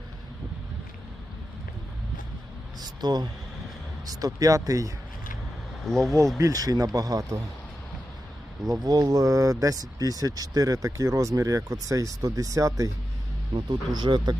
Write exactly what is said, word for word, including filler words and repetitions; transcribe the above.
сто, сто п'ятий Ловол більший набагато. Ловол десять п'ятдесят чотири, такий розмір, як оцей сто десятий. Ну, тут уже так.